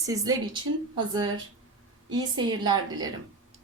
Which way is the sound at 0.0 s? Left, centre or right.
Centre.